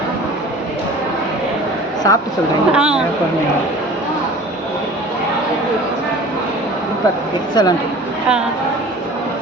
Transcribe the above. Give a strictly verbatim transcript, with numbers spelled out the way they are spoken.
சாப்பிட்டு சொல்கிறேன். ஆ. Super, excellent. ஆ.